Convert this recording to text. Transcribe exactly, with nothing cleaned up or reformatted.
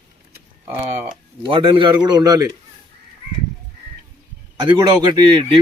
ఆ, వార్డెన్ గారు కూడా ఉండాలి. అది కూడా ఒకటి.